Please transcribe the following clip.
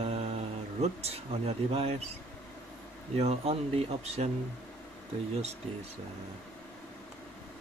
Root on your device, your only option to use this.